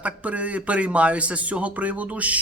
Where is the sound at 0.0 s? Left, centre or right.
Right.